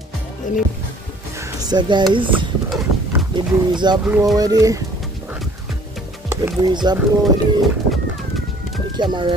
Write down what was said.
Anyway, so guys, the breeze a blow away the camera.